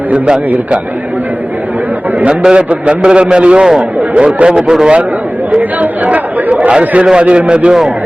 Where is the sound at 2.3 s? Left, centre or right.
Right.